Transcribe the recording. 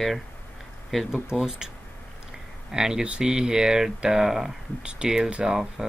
Here Facebook post, and you see here the details of